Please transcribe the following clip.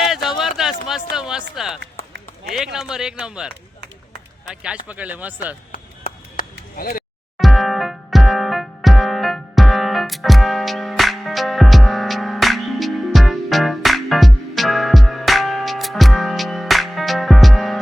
जबरदस्त, मस्त मस्त, एक नंबर, एक नंबर. काय कॅच पकडले, मस्त.